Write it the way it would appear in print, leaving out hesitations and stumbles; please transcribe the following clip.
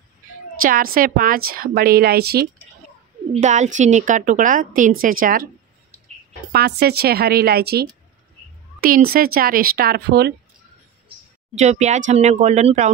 4 से 5 बड़ी इलायची, दालचीनी का टुकड़ा 3 से 4, 5 से 6 हरी इलायची, 3 से 4 स्टार फूल। जो प्याज हमने गोल्डन ब्राउन।